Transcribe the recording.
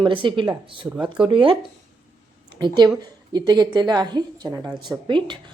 रेसिपीला सुरुवात करूयात. इथे घेतलेलं आहे चना डाळचं पीठ.